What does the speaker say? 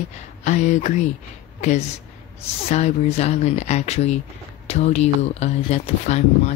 I agree, because Cyber's Island actually told you that the final